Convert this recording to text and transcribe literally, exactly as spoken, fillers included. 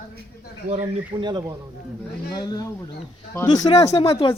पोरांनी पुण्याला बोलावलं. दुसरं असं महत्वाचं.